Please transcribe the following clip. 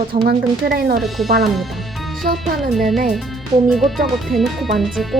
정한근 트레이너를 고발합니다. 수업하는 내내 몸 이곳저곳 대놓고 만지고.